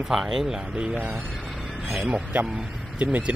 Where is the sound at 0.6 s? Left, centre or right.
Right.